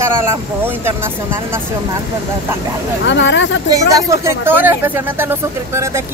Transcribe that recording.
Caralambó, internacional, nacional, ¿verdad? Tal vez. Amarás a tu Sí, a suscriptores, especialmente a los suscriptores de aquí.